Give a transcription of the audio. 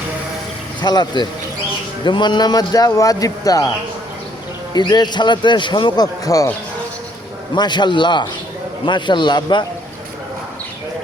সালাতে জুম্মার নামাজ যা ওয়াজিব তা ঈদের সালাতের সমকক্ষ। মাশাল্লাহ মাশাল্লাহ আব্বা।